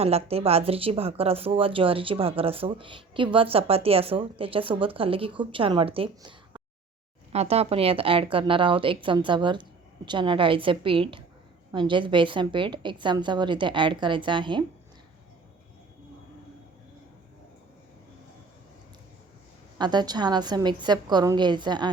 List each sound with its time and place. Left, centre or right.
0.0 s a woman's voice: right
19.8 s a woman's voice: centre